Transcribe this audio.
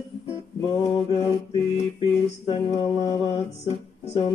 Богом ты перестань волноваться.